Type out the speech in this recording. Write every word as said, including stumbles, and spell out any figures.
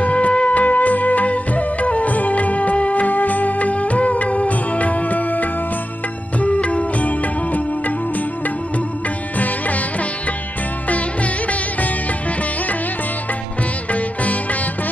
(no speech)